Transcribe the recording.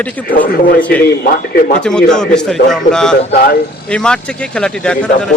কিন্তু শুরু হয়েছে। ইতিমধ্যে বিস্তারিত আমরা এই মাঠ থেকে খেলাটি দেখানোর জন্য।